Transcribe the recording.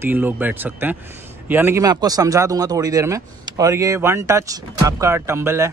3 लोग बैठ सकते हैं, यानी कि मैं आपको समझा दूंगा थोड़ी देर में। और ये वन टच आपका टम्बल है।